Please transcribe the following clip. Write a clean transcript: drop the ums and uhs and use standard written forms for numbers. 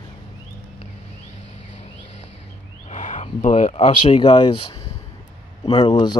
But I'll show you guys Myrtle's.